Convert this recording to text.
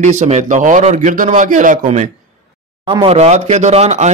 समेत लाहौर और गिरदोनवाह के इलाकों में शाम और रात के दौरान।